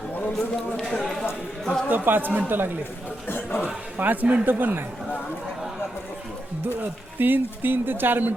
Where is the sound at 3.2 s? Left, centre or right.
Left.